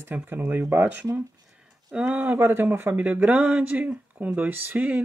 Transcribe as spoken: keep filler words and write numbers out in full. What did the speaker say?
Tempo que eu não leio Batman. Ah, agora tem uma família grande, com dois filhos.